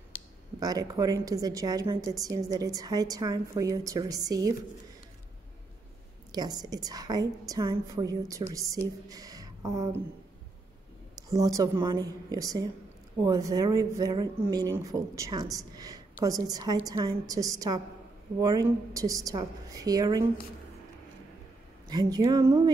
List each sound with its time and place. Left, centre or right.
0.6 s a woman's voice: centre
6.3 s a woman's voice: centre
11.1 s a woman's voice: centre
21.8 s a woman's voice: centre